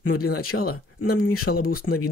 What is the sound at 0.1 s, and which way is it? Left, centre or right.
Speech, left.